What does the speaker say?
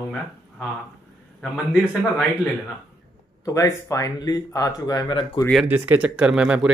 हूँ मैं। हाँ, मंदिर से ना राइट ले लेना। तो गाइस फाइनली आ चुका है मेरा कुरियर, जिसके चक्कर में मैं पूरे।